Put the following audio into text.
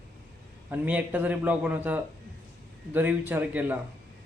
आणि मी एकटा जरी ब्लॉग बनवायचा जरी विचार केला.